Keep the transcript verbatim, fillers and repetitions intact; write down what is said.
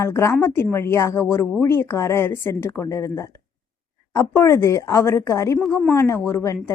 கிராமத்தின் வழியாக ஒரு ஊழியக்காரர் சென்று கொண்டிருந்தார். அப்பொழுது அவருக்கு அறிமுகமான ஒருவன்.